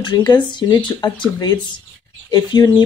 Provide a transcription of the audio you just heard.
Drinkers, you need to activate a few knee.